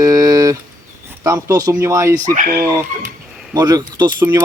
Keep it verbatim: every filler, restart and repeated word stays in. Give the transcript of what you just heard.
Е, там хто сумнівається по. Може, хтось сумнівається.